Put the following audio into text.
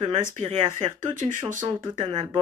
Peut m'inspirer à faire toute une chanson ou tout un album.